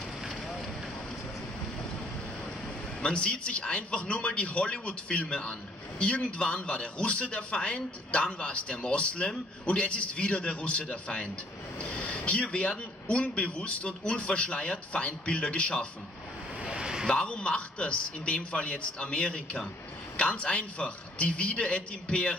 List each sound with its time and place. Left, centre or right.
0.3 s fire: centre
3.0 s speech: left
16.6 s a sound: centre
17.1 s speech: centre